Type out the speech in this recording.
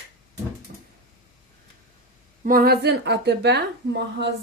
Магазин АТБ, магазин.